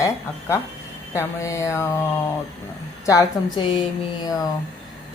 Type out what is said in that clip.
आहे अक्का, त्यामुळे 4 चमचे मी.